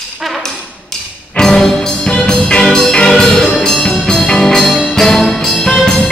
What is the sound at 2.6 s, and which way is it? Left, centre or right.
Music, centre.